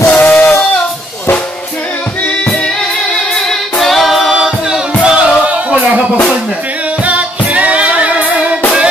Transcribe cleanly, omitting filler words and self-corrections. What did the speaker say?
Till the end of the road. Come on, y'all help us sing that. Till I can't.